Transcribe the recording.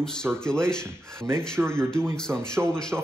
Circulation. Make sure you're doing some shoulder shuffle.